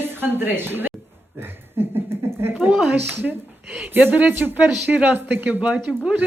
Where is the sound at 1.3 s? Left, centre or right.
Right.